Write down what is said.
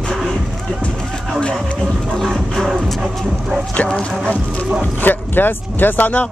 Can I stop now?